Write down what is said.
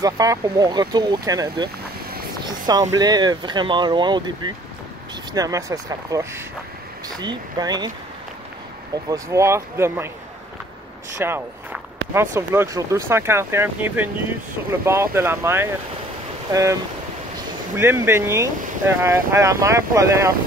Affaires pour mon retour au Canada, ce qui semblait vraiment loin au début. Puis finalement, ça se rapproche. Puis, ben, on va se voir demain. Ciao! Avance au vlog, jour 241, bienvenue sur le bord de la mer. Je voulais me baigner à la mer pour la dernière.